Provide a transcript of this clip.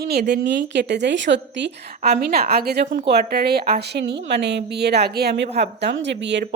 এদের নিয়েই কেটে যায় সত্যি। আমি না আগে যখন কোয়ার্টারে আসেনি, মানে বিয়ের আগে আমি ভাবতাম যে বিয়ের